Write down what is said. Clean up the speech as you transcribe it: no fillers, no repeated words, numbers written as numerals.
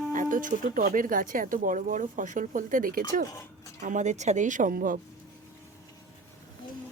এত ছোট টবের গাছে এত বড় বড় ফসল ফলতে দেখেছো? আমাদের ছাদেই সম্ভব।